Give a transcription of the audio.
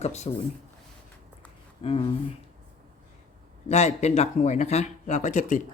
กับ0ได้เป็นหลักหน่วยนะคะ เราก็จะติด